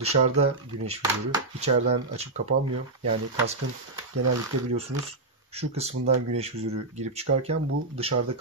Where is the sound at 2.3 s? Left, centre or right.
Right.